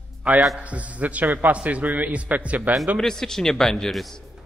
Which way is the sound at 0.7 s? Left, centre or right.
Right.